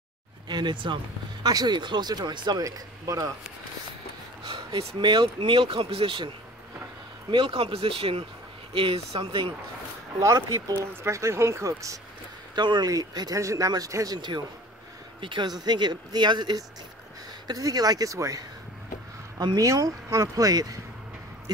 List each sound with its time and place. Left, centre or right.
0.5 s speech: right
2.6 s speech: right
4.5 s speech: right
10.9 s speech: right
12.5 s speech: right
12.9 s speech: right
13.4 s speech: right
15.1 s speech: right
17.5 s speech: right